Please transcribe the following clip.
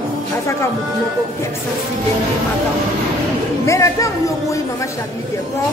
Azaka motu moko cœur sensible nde makambo. Mais na ntango yo oboyi mama Charlie Decor.